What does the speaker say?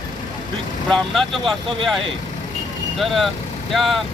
ब्राह्मणाचं वास्तव्य आहे, तर त्या.